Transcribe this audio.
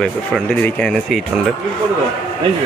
ഫ്രണ്ടിലിരിക്കാനും സീറ്റുണ്ട്.